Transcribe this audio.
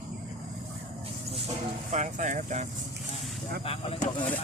ฟางใส่ครับอาจารย์ ครับ